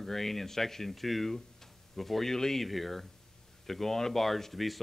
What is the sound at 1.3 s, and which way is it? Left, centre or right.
Tick-tock, centre.